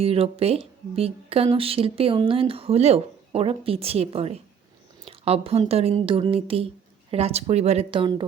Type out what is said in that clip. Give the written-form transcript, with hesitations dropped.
ইউরোপে বিজ্ঞান ও শিল্পে উন্নয়ন হলেও ওরা পিছিয়ে পড়ে। অভ্যন্তরীণ দুর্নীতি, রাজপরিবারের দণ্ড।